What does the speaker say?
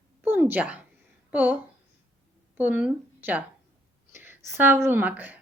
Bunca. Bu. Bunca. Savrulmak.